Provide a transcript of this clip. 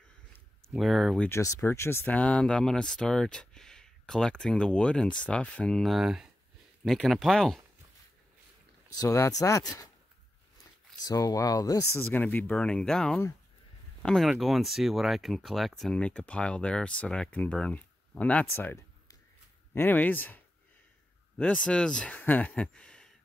where we just purchased, and I'm going to start collecting the wood and stuff and making a pile. So that's that. So while this is going to be burning down, I'm going to go and see what I can collect and make a pile there so that I can burn on that side. Anyways, this is